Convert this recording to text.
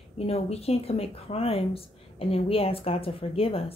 You know, we can't commit crimes and then we ask God to forgive us.